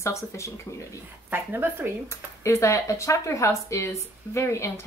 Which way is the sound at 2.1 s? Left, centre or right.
Left.